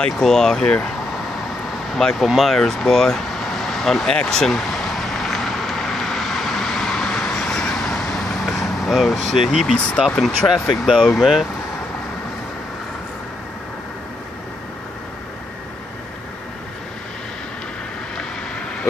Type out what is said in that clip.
Michael out here. Michael Myers, boy. On action. Oh shit, he be stopping traffic though, man.